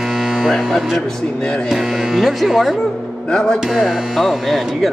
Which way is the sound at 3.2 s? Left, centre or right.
Centre.